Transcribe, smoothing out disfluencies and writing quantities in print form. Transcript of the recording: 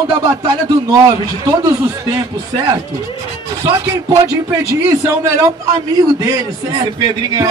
Da Batalha do 9 de todos os tempos, certo? Só quem pode impedir isso é o melhor amigo dele, certo? Se Pedrinho.